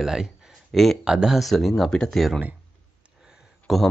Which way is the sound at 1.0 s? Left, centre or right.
Centre.